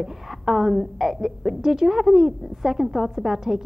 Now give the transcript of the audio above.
Did you have any second thoughts about taking